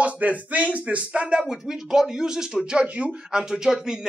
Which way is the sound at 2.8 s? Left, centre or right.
Right.